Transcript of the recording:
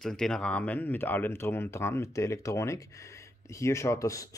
Den Rahmen mit allem drum und dran, mit der Elektronik. Hier schaut das